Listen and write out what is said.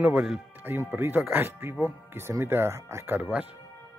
Hay un perrito acá, el Pipo, que se mete a escarbar.